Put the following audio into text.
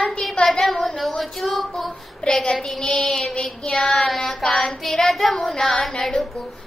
పదము నువ్వు చూపు, ప్రగతినే విజ్ఞాన కాంతి రథము నా నడుపు.